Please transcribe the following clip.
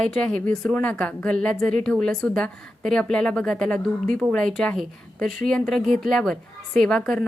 आहे, विसरू नका. गल्ल्यात जरी ठेवलं सुद्धा तरी आपल्याला बघा त्याला धूपदीप ओवाळायचे आहे. तर श्रीयंत्र घेतल्यावर सेवा करणं.